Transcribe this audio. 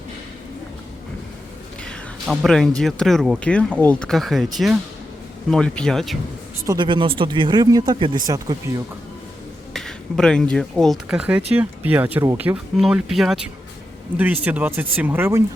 А бренді 3 роки Old Kakheti 0,5, 192 гривні та 50 копійок. Бренді Old Kakheti 5 років 0,5, 227 гривень.